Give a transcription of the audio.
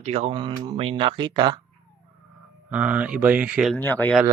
Hindi akong may nakita. Iba yung shell niya kaya.